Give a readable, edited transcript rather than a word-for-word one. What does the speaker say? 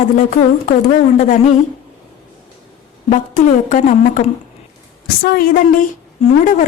వ్యాధులకు కొదువ ఉండదని భక్తుల యొక్క నమ్మకం. సో ఇదండి మూడవ.